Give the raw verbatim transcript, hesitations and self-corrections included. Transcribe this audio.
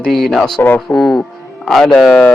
আসরাফু আলা।